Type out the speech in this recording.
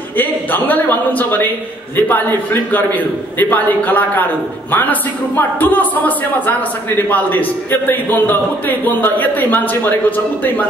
एक ढङ्गले भन्नुहुन्छ भने नेपाली फिल्मकर्मीहरू, नेपाली कलाकारहरू मानसिक रूपमा ठुलो समस्यामा जान सक्ने नेपाल देश, यतै द्वन्द्व उतै द्वन्द्व, यतै मान्छे मरेको छ उतै मान्छे।